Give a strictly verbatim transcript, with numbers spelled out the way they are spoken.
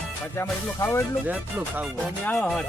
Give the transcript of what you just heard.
પચાસમાં જેટલું ખાવું એટલું. જેટલું ખાવું હોય. અમે આવો.